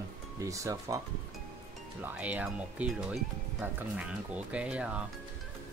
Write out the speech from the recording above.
Desert Fox loại 1,5 kg là cân nặng của cái.